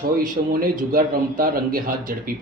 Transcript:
છ ઈસમોને જુગાર રમતા રંગે હાથ ઝડપી.